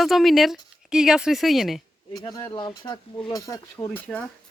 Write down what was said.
জমিনের কি গাছ হইছে এনে? এখানে লাল শাক, মূলা শাক, সরিষা।